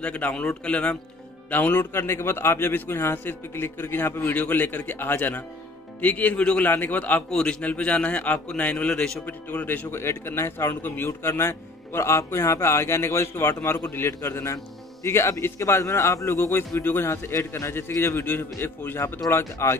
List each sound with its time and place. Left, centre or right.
0.0 s a man's voice: centre
2.0 s a man's voice: left; by 9.2 s centre
9.2 s a man's voice: left
9.8 s a man's voice: left